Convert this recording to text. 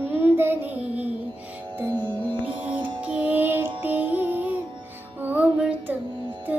தண்ணீர் கேட்டேன் அமிர்தம்.